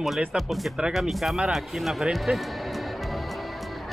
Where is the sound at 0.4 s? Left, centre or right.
Centre.